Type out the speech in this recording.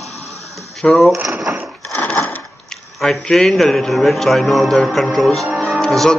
So I trained a little bit, so I know the controls. I saw.